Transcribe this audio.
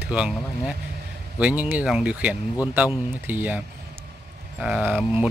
Thường các bạn nhé. Với những cái dòng điều khiển Volton thì một.